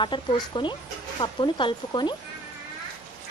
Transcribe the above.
Water పోసుకొని పప్పుని కలుపుకొని.